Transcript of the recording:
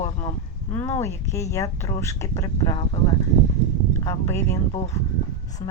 Ну, який я трошки приправила, аби він був.